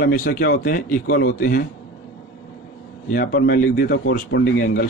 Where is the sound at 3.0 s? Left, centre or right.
Left.